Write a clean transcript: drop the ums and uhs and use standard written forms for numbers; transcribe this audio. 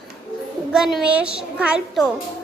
गणवेश घालतो.